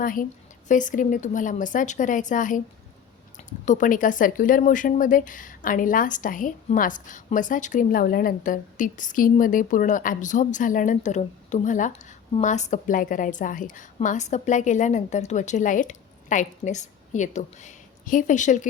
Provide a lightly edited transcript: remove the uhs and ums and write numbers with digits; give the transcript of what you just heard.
आहे. फेस क्रीमने तुम्हाला मसाज करायचा आहे, तो पण एका सर्क्युलर मोशनमध्ये. आणि लास्ट आहे mask. Massage cream लावल्यानंतर ती स्किनमध्ये पूर्ण ॲब्झॉर्ब झाल्यानंतरून तुम्हाला मास्क अप्लाय करायचा आहे. मास्क अप्लाय केल्यानंतर त्वचेला एक टाईटनेस येतो. हे फेशियल किट.